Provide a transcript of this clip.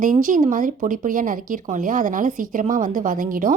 இந்த இஞ்சி இந்த மாதிரி பொடி பொடியாக நறுக்கியிருக்கோம் இல்லையா, அதனால் சீக்கிரமாக வந்து வதங்கிடும்.